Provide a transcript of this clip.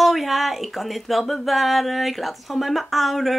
Oh ja, ik kan dit wel bewaren. Ik laat het gewoon bij mijn ouders.